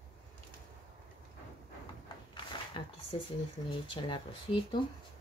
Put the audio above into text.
Aquí se le echa el arrocito.